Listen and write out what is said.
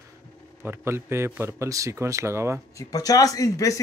Purple पे purple sequence लगा हुआ। जी 50 इंच बेसिक।